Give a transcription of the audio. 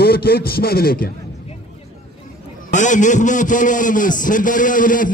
To'g'ri kelib tushmadi lekin. Mana mehmon polvonimiz Sirdaryo viloyati.